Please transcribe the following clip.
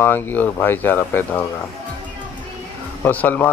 आहंगी और भाईचारा पैदा होगा। और सलमान।